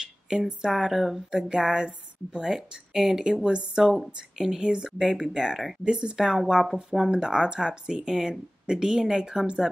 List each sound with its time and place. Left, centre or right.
0.3 s speech: centre
0.7 s speech: centre
1.3 s speech: centre
2.4 s speech: centre